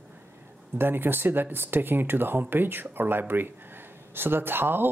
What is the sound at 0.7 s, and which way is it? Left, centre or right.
Speech, right.